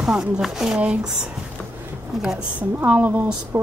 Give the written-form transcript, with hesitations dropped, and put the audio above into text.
Cartons of eggs. I got some olive oil.